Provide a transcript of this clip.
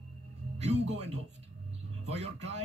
Hugo and Hooft, for your crime.